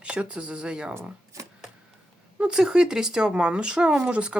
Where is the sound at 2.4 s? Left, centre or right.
Centre.